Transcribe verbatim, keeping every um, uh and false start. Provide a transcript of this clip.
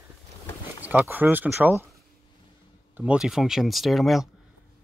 It's got cruise control, the multifunction steering wheel.